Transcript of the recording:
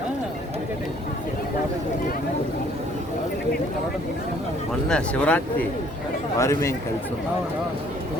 మొన్న శివరాత్రి వారు మేము కలిసి ఉన్నాం.